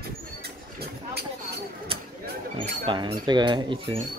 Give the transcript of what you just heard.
反正这个一直。